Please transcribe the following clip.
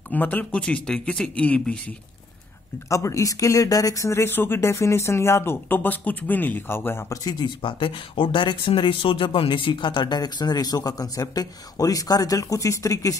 मतलब कुछ इस तरीके से ABC। अब इसके लिए डायरेक्शन रेशो की डेफिनेशन याद हो तो बस कुछ भी नहीं लिखा होगा यहाँ पर, सीधी सी बात है। और डायरेक्शन रेशो जब हमने सीखा था, डायरेक्शन रेशो का कंसेप्ट, और इसका रिजल्ट कुछ इस तरीके से।